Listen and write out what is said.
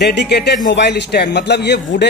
Dedicated mobile stand, मतलब ये wooden.